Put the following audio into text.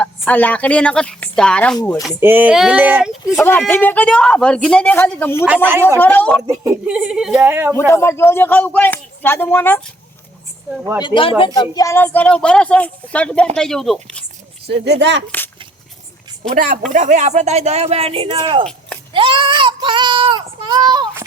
આ લાકડી નકર તારા હું એટલે. એ મિલે. હવે અડધી મેં કહી દો, ભરગીને દેખાતી તો હું તમારે જેવો થોડો હું. હું તમારે જેવો દેખાઉં કોઈ સાદો મોને? એ દર ફેર ધમકી આલાલ કરો, બરસ શર્ટ બેન થઈ જવું તો. સીધે જા. મોટા મોટા ભાઈ, આપણે તારી દયા બયા નહીં નડો. એ.